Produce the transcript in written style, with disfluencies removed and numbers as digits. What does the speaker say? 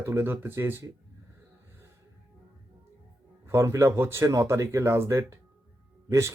তুলে ধরতে চেয়েছি। Form fill up হচ্ছে 9 তারিখে লাস্ট ডেট। বেশ।